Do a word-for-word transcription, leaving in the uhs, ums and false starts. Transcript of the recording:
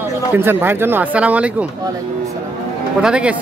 কিনছেন ভাইয়ের জন্য। আসসালামু আলাইকুম, কোথা থেকে?